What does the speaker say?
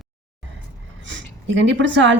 ఇకండి ఇప్పుడు సాల్ట్.